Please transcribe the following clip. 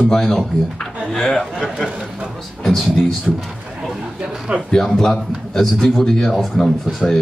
Vinyl hier. Yeah. En CD's toe. Wir haben Platten. Also die wurde hier aufgenommen vor 2